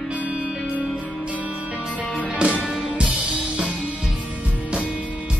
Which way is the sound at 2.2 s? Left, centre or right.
Right.